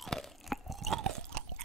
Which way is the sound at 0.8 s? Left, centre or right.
Right.